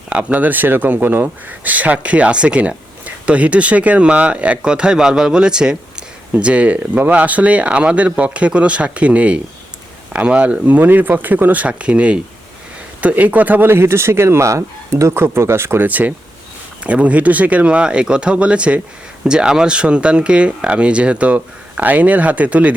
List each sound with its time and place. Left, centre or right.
0.1 s speech: centre
15.9 s speech: right